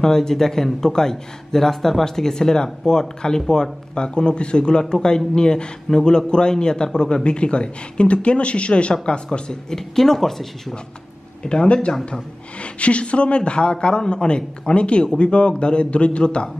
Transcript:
আপনারা এই যে দেখেন টোকাই, যে রাস্তার পাশ থেকে ছেলেরা পট, খালি পট বা কোনো কিছু এগুলো টোকাই নিয়ে, মানে ওগুলো কুড়াই নিয়ে তারপর ওগুলো বিক্রি করে। কিন্তু কেন শিশুরা এসব কাজ করছে, এটা কেন করছে শিশুরা, এটা আমাদের জানতে হবে। শিশু শ্রমের কারণ অনেক, অনেকেই অভিভাবক দরিদ্রতা।